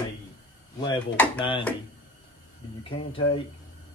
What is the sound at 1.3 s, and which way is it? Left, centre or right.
Speech, centre.